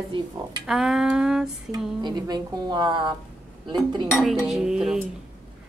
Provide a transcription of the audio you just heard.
Adesivo. Ah, sim. Ele vem com a letrinha dentro.